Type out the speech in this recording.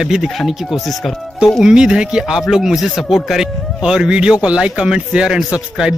भी दिखाने की कोशिश करूँ। तो उम्मीद है कि आप लोग मुझे सपोर्ट करें और वीडियो को like, comment, share and subscribe।